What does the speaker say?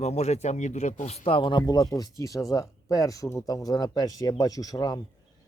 Може, ця мені дуже товста, вона була товстіша за першу, ну там вже на першій я бачу шрам.